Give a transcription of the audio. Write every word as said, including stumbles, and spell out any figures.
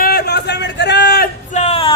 बाबासाहेब आंबेडकरांचा.